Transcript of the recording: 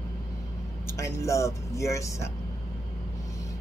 And love yourself.